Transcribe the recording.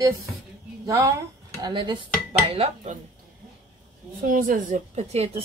This down and let this boil up, and as soon as the potato